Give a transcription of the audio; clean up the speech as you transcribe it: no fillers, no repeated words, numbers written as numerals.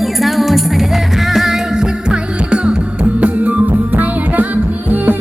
เราเสนออายคิดไปก็ดีให้รักนี้